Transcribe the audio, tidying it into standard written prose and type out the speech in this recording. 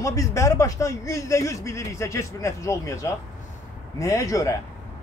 Amma biz bəri başdan %100 biliriksə ki, heç bir nəticə olmayacaq. Nəyə görə?